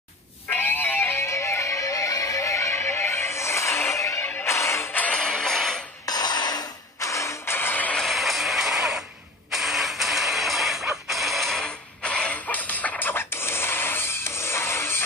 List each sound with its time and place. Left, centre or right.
0.5 s music: left
4.9 s music: centre
6.0 s cutlery: left
7.0 s printer: left
7.5 s music: left
7.9 s a sound: centre
12.0 s a sound: centre
13.1 s music: left